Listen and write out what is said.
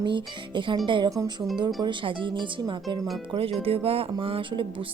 আমি এখানটা এরকম সুন্দর করে সাজিয়ে নিয়েছি মাপের মাপ করে, যদিও বা মা আসলে বুঝতে